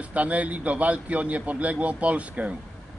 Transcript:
Stanęli do walki o niepodległą Polskę.